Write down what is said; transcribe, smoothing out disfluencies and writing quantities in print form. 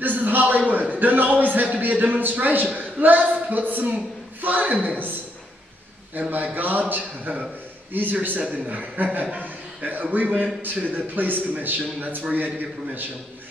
This is Hollywood. It doesn't always have to be a demonstration. Let's put some fun in this. And my God, easier said than done. We went to the police commission. That's where you had to get permission.